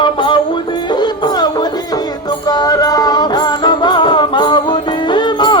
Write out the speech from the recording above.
Mauli Mauli Tukaram. Dnyanoba Mauli.